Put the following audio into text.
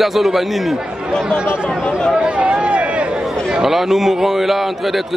Azoloba nini? Voilà, nous mourons est là en train d'être.